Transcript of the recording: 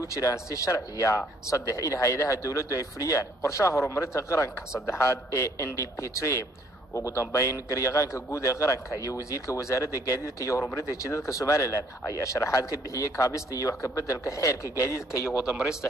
U jiraan si sharciya. Saddex, in hay-adaha dowladdu ay fuliyaan qorshaha horumarinta qaranka saddexaad ee NDP 3. Ugu dambayn, garyaqaanka guud ee qaranka iyo wasiirka wasaaradda gaadiidka iyo horumarinta jidadka Somaliland ayaa sharaxaad ka bixiyey kaabista iyo wax kabeddelka xeerka gaadiidka iyo wadamarista.